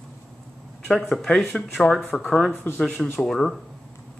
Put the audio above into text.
Check the patient chart for current physician's order.